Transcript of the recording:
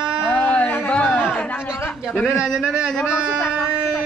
2, 3. Nhìn đây này, nhìn đây này, nhìn đây.